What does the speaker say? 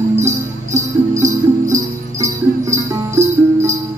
(no speech)